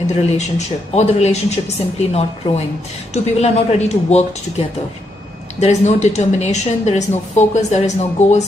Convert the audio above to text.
in the relationship, or the relationship is simply not growing. Two people are not ready to work together. There is no determination, there is no focus, there is no goals.